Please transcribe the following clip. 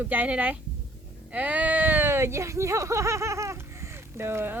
ใจในใด เออเยี่ยมเยี่ยม เด้อ.